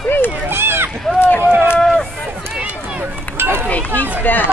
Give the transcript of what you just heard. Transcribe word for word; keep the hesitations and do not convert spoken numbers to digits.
Okay, he's bent.